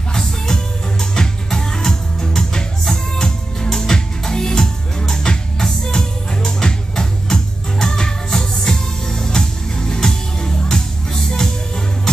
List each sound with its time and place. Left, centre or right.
0.1 s music: centre